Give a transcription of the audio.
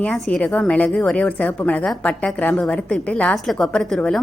சீரகம், மிளகு, ஒரே ஒரு சிவப்பு மிளகாய், பட்டை, கிராம்பு வறுத்துக்கிட்டு லாஸ்ட்டில் கொப்பரை துருவலும்.